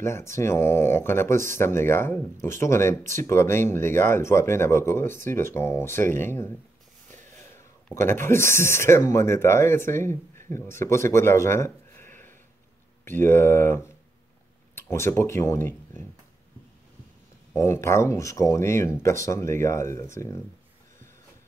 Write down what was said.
Plate, tu sais, on connaît pas le système légal. Aussitôt qu'on a un petit problème légal, il faut appeler un avocat, tu sais, parce qu'on sait rien, tu sais. On connaît pas le système monétaire, tu sais. On sait pas c'est quoi de l'argent. Puis, on sait pas qui on est, tu sais. On pense qu'on est une personne légale, là, tu sais.